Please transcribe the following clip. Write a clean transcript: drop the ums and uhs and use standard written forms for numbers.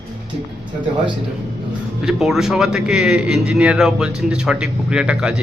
ঠিক যাতে হয় সেটা। বলছি পৌরসভা থেকে ইঞ্জিনিয়াররাও বলছেন যে সঠিক প্রক্রিয়াটা কাজে।